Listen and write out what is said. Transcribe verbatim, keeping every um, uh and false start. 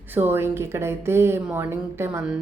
So ఇంక ఇక్కడైతే morning time.